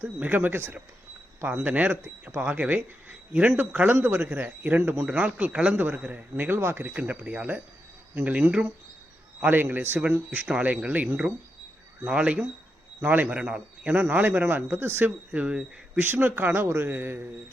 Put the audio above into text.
மிக மிக சிறப்பு. இப்போ அந்த நேரத்தை அப்போ ஆகவே இரண்டும் கலந்து வருகிற 2-3 நாட்கள் கலந்து வருகிற நிகழ்வாக இருக்கின்றபடியால் நீங்கள் இன்றும் ஆலயங்களில் சிவன் விஷ்ணு ஆலயங்களில் இன்றும் நாளையும் நாளை மறுநாளும், ஏன்னா நாளை மறுநாள் என்பது விஷ்ணுக்கான ஒரு